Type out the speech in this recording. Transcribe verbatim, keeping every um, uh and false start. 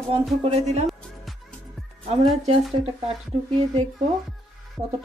বন্ধ করে দিলাম। আমরা জাস্ট একটা কাঠ ঢুকিয়ে দেখব কতটা।